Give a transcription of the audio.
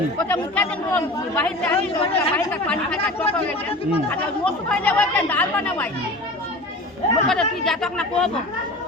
কোথায় মুখে দিন বাহির আনি বাহির পানি খাই টক হয়ে গেছে। আর ওষুধ খাইলে ওই ডাল বানাওয়াই। মুখে তুই যা তক না কহবো।